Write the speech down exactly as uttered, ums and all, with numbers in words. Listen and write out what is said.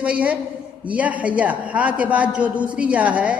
वही है, यह या हा के बाद जो दूसरी या है।